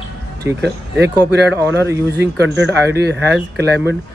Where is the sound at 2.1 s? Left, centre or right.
Right.